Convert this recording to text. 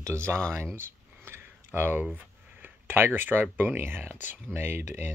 Designs of Tigerstripe Boonie hats made